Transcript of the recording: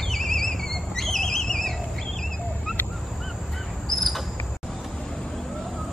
(no speech)